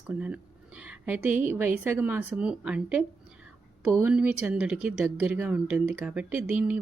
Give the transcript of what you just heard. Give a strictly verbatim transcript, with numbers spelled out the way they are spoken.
కున్నాను. అయితే వైశాఖ మాసము అంటే పౌర్ణమి చంద్రుడికి దగ్గరగా ఉంటుంది కాబట్టి దీన్ని.